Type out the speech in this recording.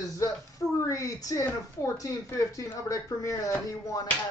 Free 10 of 14-15 Upper Deck Premier that he won.